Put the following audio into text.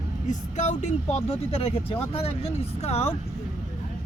Scouting পদ্ধতিতে রেখেছে, অর্থাৎ একজন স্কাউট।